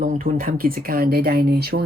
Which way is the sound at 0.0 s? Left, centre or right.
Right.